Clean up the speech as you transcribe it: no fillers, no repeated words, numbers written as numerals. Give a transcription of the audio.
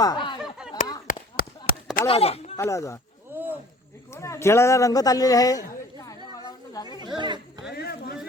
टाळ्या वाजवा, टाळ्या वाजवा. खेळायला रंगत आलेली आहे.